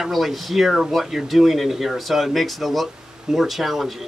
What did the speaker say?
Really hear what you're doing in here, so it makes it a little more challenging.